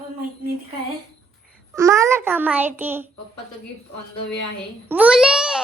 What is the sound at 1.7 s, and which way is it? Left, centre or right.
A child's voice, centre.